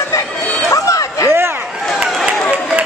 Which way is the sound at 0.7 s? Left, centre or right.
Left.